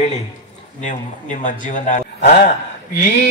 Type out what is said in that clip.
ಹೇಳಿ ನೀವು ನಿಮ್ಮ ಜೀವನ ಈ.